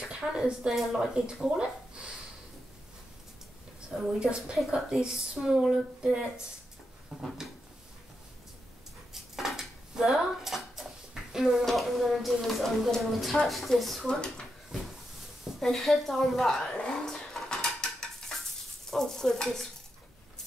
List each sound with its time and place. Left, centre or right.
0.1 s speech: centre
4.2 s speech: centre
7.1 s drawer open or close: centre
9.1 s dishes: centre
11.3 s speech: centre
14.0 s stir: centre
15.6 s speech: centre
16.7 s dishes: centre
18.9 s stir: centre